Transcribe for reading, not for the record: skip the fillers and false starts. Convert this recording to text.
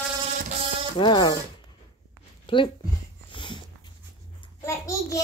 Wow. Bloop. Let me get.